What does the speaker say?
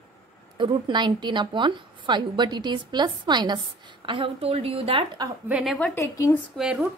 Root 19 upon 5, but it is plus minus. I have told you that whenever taking square root,